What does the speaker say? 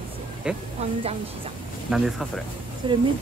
え？ 광장시장。何ですかそれ？それめっ。